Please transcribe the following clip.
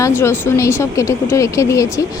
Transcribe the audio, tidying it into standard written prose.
পেঁয়াজ, রসুন এইসব কেটে কুটে রেখে দিয়েছি।